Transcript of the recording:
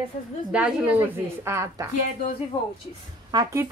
Essas duas Das luzes. Aqui, ah, tá. Que é 12 volts. Aqui.